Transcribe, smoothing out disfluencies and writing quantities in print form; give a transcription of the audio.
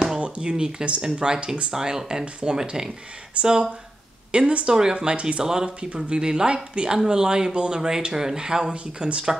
Uniqueness in writing style and formatting. So in the story of My Teeth, a lot of people really liked the unreliable narrator and how he constructed